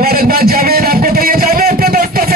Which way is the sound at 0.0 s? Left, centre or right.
Right.